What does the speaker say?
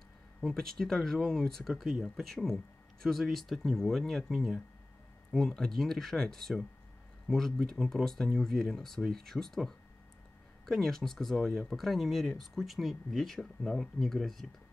Он почти так же волнуется, как и я. Почему? Все зависит от него, а не от меня. Он один решает все. Может быть, он просто не уверен в своих чувствах? Конечно, сказала я, по крайней мере, скучный вечер нам не грозит.